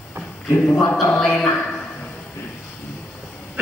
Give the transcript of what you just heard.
Dibuat terlena.